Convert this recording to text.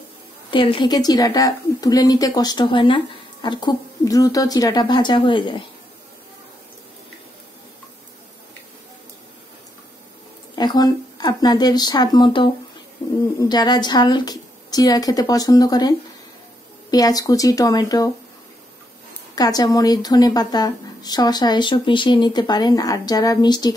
তেল থেকে চিড়াটা তুলে নিতে কষ্ট হয় না, আর খুব দ্রুত চিড়াটা ভাজা হয়ে যায়। এখন আপনাদের স্বাদ মতো যারা ঝাল চিড়া খেতে পছন্দ করেন, পেঁয়াজ কুচি, টমেটো, কাঁচামরিচ, ধনে পাতা, শসা এসব মিশিয়ে নিতে পারেন। আর যারা মিষ্টি